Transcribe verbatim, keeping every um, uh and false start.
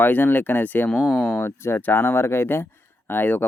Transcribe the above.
Poison లెక్కనే same. చాలా వరకు అయితే ఇది ఒక.